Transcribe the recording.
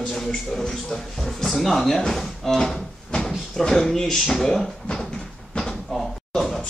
Będziemy już to robić tak profesjonalnie. Trochę mniej siły. O, dobra.